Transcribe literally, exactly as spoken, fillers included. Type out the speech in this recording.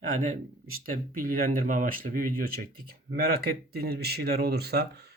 Yani işte bilgilendirme amaçlı bir video çektik. Merak ettiğiniz bir şeyler olursa.